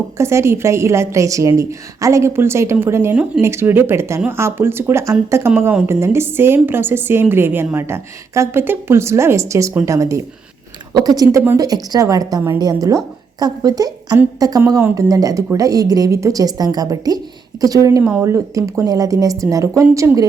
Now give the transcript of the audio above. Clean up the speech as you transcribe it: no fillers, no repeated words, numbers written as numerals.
ఒక్కసారి ఈ ఫ్రై ఇలా ట్రై చేయండి. అలాగే పులుసు ఐటెం కూడా నేను నెక్స్ట్ వీడియో పెడతాను. ఆ పులుసు కూడా అంత కమ్మగా ఉంటుందండి. Same process, same gravy అనమాట. కాకపోతే పులుసులా వేస్ట్ చేసుకుంటాం. అది ఒక చింతపండు ఎక్స్ట్రా వాడతామండి అందులో. కాకపోతే అంత కమ్మగా ఉంటుందండి అది కూడా ఈ గ్రేవీతో చేస్తాం కాబట్టి. ఇక చూడండి మా వాళ్ళు తింపుకొని ఎలా తినేస్తున్నారు. కొంచెం గ్రేవీ.